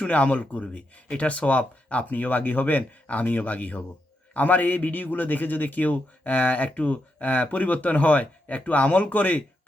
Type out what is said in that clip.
শুনে আমল করবে, এটার সওয়াব আপনিও বাগী হবেন, আমিও বাগী হব। আমার এই ভিডিওগুলো দেখে যদি কেউ একটু পরিবর্তন হয়, একটু আমল করে।